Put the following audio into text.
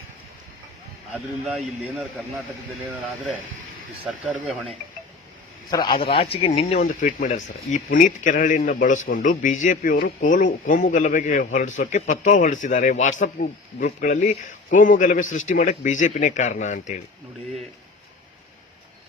ಆದ್ರಿಂದ ಇಲ್ಲಿ ಏನಾರು ಕರ್ನಾಟಕದಲ್ಲಿ ಏನಾರು ಆದರೆ ಈ ಸರ್ಕಾರವೇ ಹೊಣೆ. ಸರ್, ಅದರ ಆಚೆಗೆ ನಿನ್ನೆ ಒಂದು ಟ್ವೀಟ್ ಮಾಡ್ಯಾರ ಸರ್. ಈ ಪುನೀತ್ ಕೆರಹಳ್ಳಿಯನ್ನ ಬಳಸ್ಕೊಂಡು ಬಿಜೆಪಿಯವರು ಕೋಮು ಗಲಭೆಗೆ ಹೊರಡಿಸೋಕೆ ಫತ್ವಾ ಹೊರಡಿಸಿದ್ದಾರೆ, ವಾಟ್ಸಪ್ ಗ್ರೂಪ್ಗಳಲ್ಲಿ ಕೋಮು ಗಲಭೆ ಸೃಷ್ಟಿ ಮಾಡಕ್ಕೆ ಬಿಜೆಪಿನೇ ಕಾರಣ ಅಂತೇಳಿ. ನೋಡಿ.